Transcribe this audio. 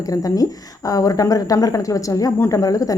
வைக்கிறேன் தண்ணி. ஒரு டம்ளர் கணக்கில் வச்சோம் இல்லையா, 3 டம்ளர் அளவுக்கு தண்ணி.